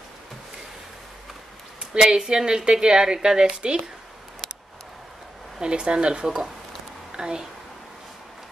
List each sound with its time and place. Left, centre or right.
1.8 s a woman's voice: right
5.6 s speech: right